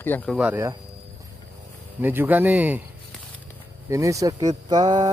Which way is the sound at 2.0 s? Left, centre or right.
Centre.